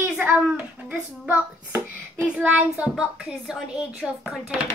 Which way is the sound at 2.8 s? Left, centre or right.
Centre.